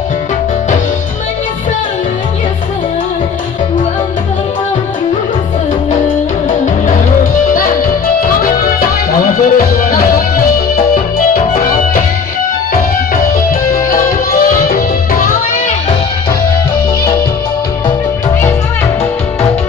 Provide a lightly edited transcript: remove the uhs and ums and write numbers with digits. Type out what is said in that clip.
Menyesal, menyesal, ku antar kau ke sana. Bang, sawer mana sawer? Selamat sore semuanya. Bang, sawer, Bang. Sawer. Ya Allah, sawer. Ih. Ayo sawer.